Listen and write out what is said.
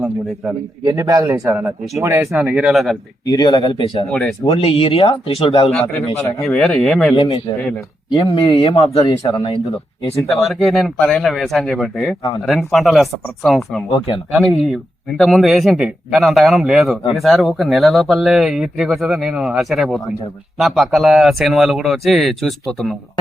3 ఎకరాలు. ఎన్ని బ్యాగులు వేసారన్న త్రిశూల్? మూడు వేసినాను యూరియాలో కలిపి. యూరియాలో కలిపి వేసారు. మూడు వేసాను. ఓన్లీ యూరియా, త్రిశూల్ బ్యాగులు మాత్రమే వేసారు. ఇంక వేరే ఏమీ లేదు. ఏం వేసారు? వేయలేదు. ఏం మీరు ఏం అబ్జర్వ్ చేశారన్న ఇందులో వేసిన తర్వాత? ఇంతవరకు నేను 10 ఏళ్ళ వ్యవసాయం చేయబట్టి రెండు పంటలు వేస్తా ప్రతి సంవత్సరం. ఓకే అన్న. కానీ ఇంత ముందు వేసింటి కానీ అంతగానం లేదు. ఈసారి ఒక నెల లోపలే ఈ త్రీకి వచ్చేదో నేను ఆశ్చర్యపోతున్నాను. నా పక్కల చేను వాళ్ళు కూడా వచ్చి చూసిపోతున్నారు.